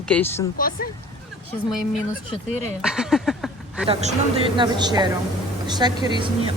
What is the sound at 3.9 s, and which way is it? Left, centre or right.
Speech, right.